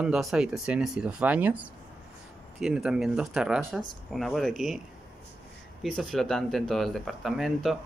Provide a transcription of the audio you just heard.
Dos habitaciones y dos baños. Tiene también dos terrazas, una por aquí. Piso flotante en todo el departamento.